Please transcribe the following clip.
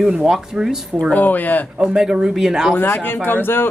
Doing walkthroughs for Omega Ruby and Alpha Sapphire. When that game comes out,